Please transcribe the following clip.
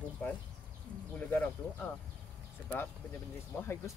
Gumpal gula garam tu, ah, sebab benda-benda ni semua hygroscopic.